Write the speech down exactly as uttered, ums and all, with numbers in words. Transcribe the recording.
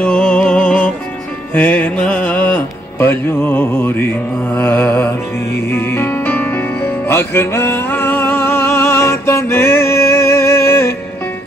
Ένα παλιό ρημάδι. Αχ, να ήτανε.